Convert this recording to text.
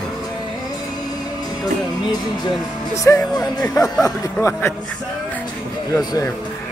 It was an amazing journey. The same one. Right. You're same.